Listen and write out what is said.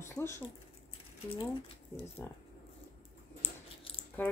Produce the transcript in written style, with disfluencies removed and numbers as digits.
Услышал? Ну, не знаю.